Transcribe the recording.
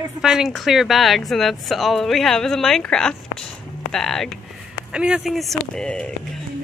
Finding clear bags, and that's all that we have is a Minecraft bag. I mean, that thing is so big.